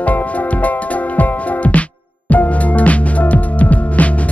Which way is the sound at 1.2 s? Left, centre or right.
Left.